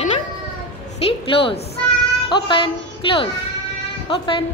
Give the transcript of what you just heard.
है ना? See, close, open, close, open.